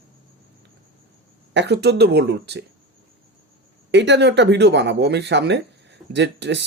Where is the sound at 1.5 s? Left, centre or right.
Right.